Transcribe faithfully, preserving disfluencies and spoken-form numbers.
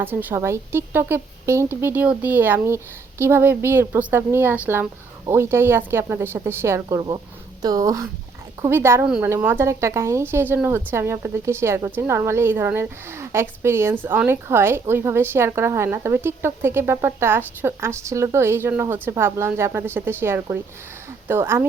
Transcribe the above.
আছেন সবাই? টিকটকে পেইন্ট ভিডিও দিয়ে আমি কিভাবে বিয়ের প্রস্তাব নিয়ে আসলাম ওইটাই আজকে আপনাদের সাথে শেয়ার করব। তো খুবই দারুণ মানে মজার একটা কাহিনী, সেই জন্য হচ্ছে আমি আপনাদেরকে শেয়ার করছি। নর্মালি এই ধরনের এক্সপিরিয়েন্স অনেক হয়, ওইভাবে শেয়ার করা হয় না, তবে টিকটক থেকে ব্যাপারটা আসছ আসছিল তো এই জন্য হচ্ছে ভাবলাম যে আপনাদের সাথে শেয়ার করি। তো আমি।